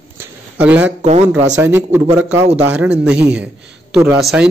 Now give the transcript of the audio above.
अगला है, कौन रासायनिक उर्वरक का उदाहरण नहीं है? तो